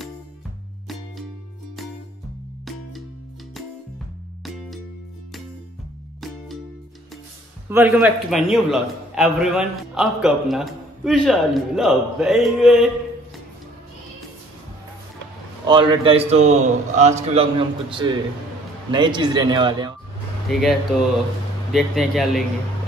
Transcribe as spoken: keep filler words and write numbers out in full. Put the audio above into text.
Welcome back to my new vlog everyone, आपका अपना विशाल vlog baby. Alright guys, तो आज के व्लॉग में हम कुछ नई चीज़ लेने वाले हैं, ठीक है? तो देखते हैं क्या लेंगे।